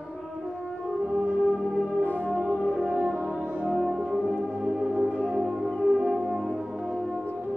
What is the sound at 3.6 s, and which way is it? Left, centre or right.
Music, centre.